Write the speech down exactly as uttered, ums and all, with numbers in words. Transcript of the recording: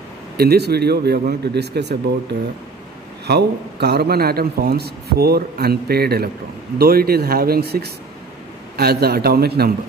In this video we are going to discuss about uh, how carbon atom forms four unpaired electrons, though it is having six as the atomic number.